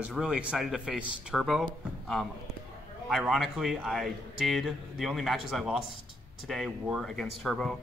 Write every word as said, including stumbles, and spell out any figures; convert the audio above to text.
Was really excited to face Turbo. Um, ironically, I did, the only matches I lost today were against Turbo.